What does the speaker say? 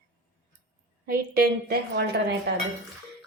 ಐಟೆಂತೆ alternate ಅದು.